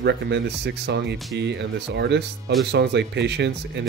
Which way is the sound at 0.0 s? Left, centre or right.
Right.